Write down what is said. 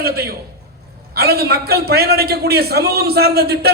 அல்லது மக்கள் பயனடைக்கக்கூடிய சமூகம் சார்ந்த திட்டம்.